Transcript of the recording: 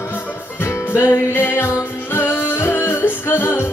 Böyle yalnız kalınca.